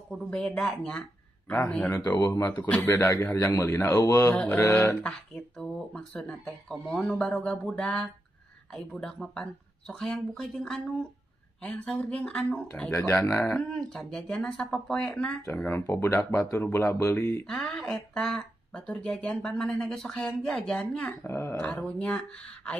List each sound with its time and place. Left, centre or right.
0.1 s speech: centre
1.7 s speech: centre
2.9 s speech: left
3.9 s speech: left
4.5 s speech: left
6.7 s speech: centre
7.2 s speech: centre
12.9 s speech: left
13.3 s speech: centre
15.6 s speech: left
17.5 s speech: centre
20.7 s speech: centre
21.2 s speech: left
21.7 s speech: centre